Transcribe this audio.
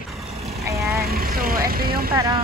Ayan. So, ito yung parang